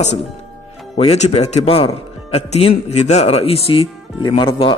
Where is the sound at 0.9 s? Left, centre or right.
Left.